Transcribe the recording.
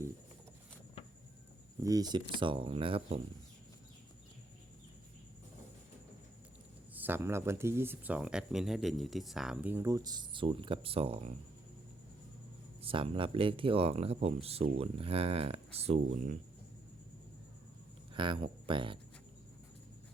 22 นะครับผม สำหรับวันที่ 22 แอดมินให้เด่นอยู่ที่ 3 วิ่งรูด 0 กับ 2 สำหรับเลขที่ออกนะครับผม 0 5 0 5 6 8